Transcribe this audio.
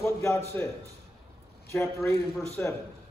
What God says. Chapter 8 and verse 7.